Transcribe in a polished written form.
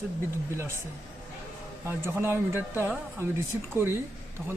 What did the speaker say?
বিদ্যুৎ বিল আসছে। আর যখন আমি মিটারটা রিসিভ করি তখন।